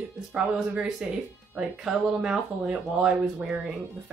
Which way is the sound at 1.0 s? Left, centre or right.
Centre.